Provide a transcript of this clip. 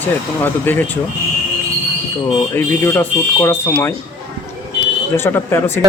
তোমরা হয়তো দেখেছো। তো এই ভিডিওটা শ্যুট করার সময় জাস্ট একটা 13 সেকেন্ড।